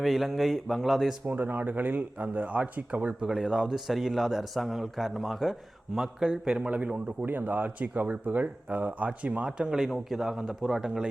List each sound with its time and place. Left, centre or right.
0.0 s speech: centre
1.3 s speech: right
3.2 s a man's voice: centre
3.8 s a man's voice: centre; by 7.3 s right
7.3 s speech: right
9.6 s a man's voice: centre